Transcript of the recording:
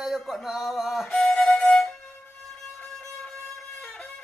Yo konawa.